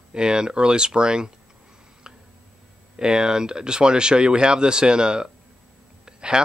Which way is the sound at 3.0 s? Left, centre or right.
Right.